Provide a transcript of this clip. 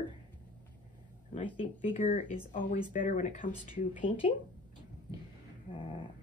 And I think bigger is always better when it comes to painting.